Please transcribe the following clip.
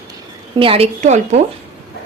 আমি আরেকটু অল্প।